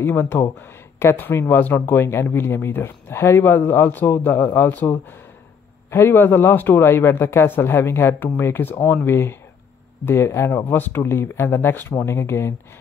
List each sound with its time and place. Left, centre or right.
0.0 s speech: left